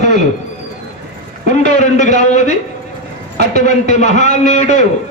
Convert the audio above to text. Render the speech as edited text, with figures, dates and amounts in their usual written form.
ఉండు రెండు గ్రామం అది. అటువంటి మహానీయుడు.